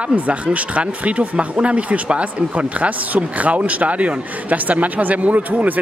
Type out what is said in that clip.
Sachen, Strand, Friedhof machen unheimlich viel Spaß im Kontrast zum grauen Stadion, das dann manchmal sehr monoton ist.